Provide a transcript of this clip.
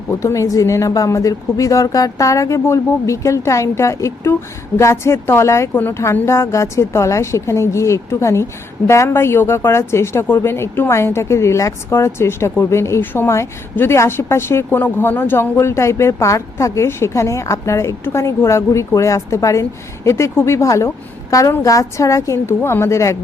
প্রথমে জেনে নেওয়া আমাদের খুবই দরকার। তার আগে বলবো, বিকেল টাইমটা একটু গাছের তলায়, কোনো ঠান্ডা গাছের তলায় সেখানে গিয়ে একটুখানি ব্যায়াম বা যোগা করার চেষ্টা করবেন, একটু মাইন্ডটাকে রিল্যাক্স করার চেষ্টা করবেন। এই সময় যদি আশেপাশে কোনো ঘন জঙ্গল টাইপের পার্ক থাকে, সেখানে আপনারা একটুখানি ঘোরাঘুরি করে আসতে পারেন, এতে খুবই ভালো। কারণ গাছ ছাড়া কিন্তু আমাদের।